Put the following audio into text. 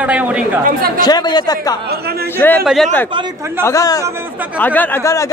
Time voting का? 6 बजे तक का, 6 बजे तक। अगर।